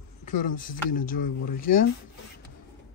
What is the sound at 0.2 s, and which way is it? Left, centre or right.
Speech, centre.